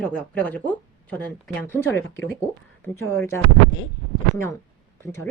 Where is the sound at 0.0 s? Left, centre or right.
Centre.